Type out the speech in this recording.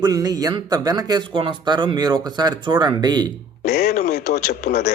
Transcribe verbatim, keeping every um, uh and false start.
ని ఎంత వెనకేసుకొని వస్తారో మీరు ఒకసారి చూడండి. నేను మీతో చెప్పున్నదే.